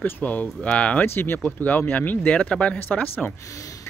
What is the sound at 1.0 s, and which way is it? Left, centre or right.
Speech, left.